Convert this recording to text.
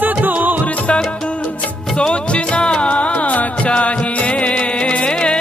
दूर तक सोचना चाहिए।